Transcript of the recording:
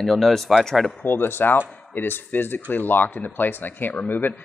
And you'll notice if I try to pull this out, it is physically locked into place and I can't remove it.